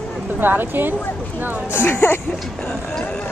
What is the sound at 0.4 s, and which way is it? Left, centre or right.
Speech, right.